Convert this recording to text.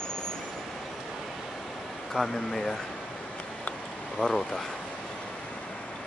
Каменные ворота.